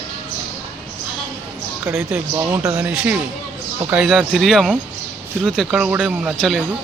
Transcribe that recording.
ఇక్కడైతే బాగుంటుంది అనేసి ఒక 5-6 తిరిగాము. తిరిగితే ఎక్కడ కూడా ఏం నచ్చలేదు.